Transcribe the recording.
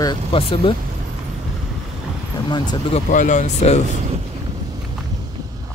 Work possible. Yeah, man, so big up all on yourself.